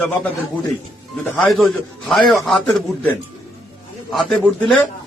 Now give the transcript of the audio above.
আপনাদের ভোটেই। যদি হাতে ভোট দেন, হাতে ভোট দিলে।